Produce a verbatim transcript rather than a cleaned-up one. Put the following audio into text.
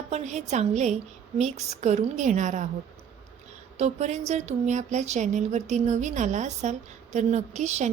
आपण हे चांगले मिक्स करून घेणार आहोत. तोपर्यंत जर तुम्ही आपल्या चॅनलवरती नवीन आला असाल तर नक्कीच.